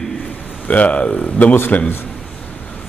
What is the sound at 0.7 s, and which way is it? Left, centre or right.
A man's voice, left.